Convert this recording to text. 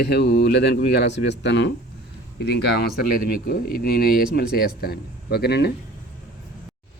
ఊళ్ళో దానికి మీకు ఎలా చూపిస్తాను. ఇది ఇంకా అవసరం లేదు మీకు. ఇది నేను వేసి మళ్ళీ చేస్తానండి. ఓకేనండి.